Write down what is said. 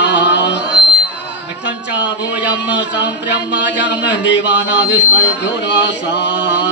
मित्रं च भूयं संप्रियं जन्म देवाना विस्परिभ्यो नमः।